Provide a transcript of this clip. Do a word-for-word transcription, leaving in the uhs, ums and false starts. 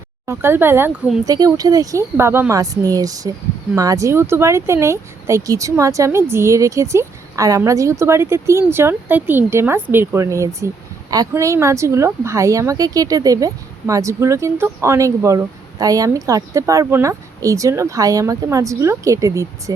সকালবেলা ঘুম থেকে উঠে দেখি বাবা মাছ নিয়ে এসেছে। মা যেহেতু বাড়িতে নেই, তাই কিছু মাছ আমি জিয়ে রেখেছি, আর আমরা যেহেতু বাড়িতে তিনজন, তাই তিনটে মাছ বের করে নিয়েছি। এখন এই মাছগুলো ভাই আমাকে কেটে দেবে। মাছগুলো কিন্তু অনেক বড়, তাই আমি কাটতে পারবো না, এই জন্য ভাই আমাকে মাছগুলো কেটে দিচ্ছে।